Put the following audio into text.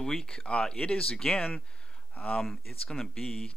Week. It is again, it's gonna be